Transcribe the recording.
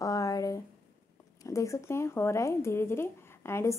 और देख सकते हैं हो रहा है धीरे धीरे। एंड।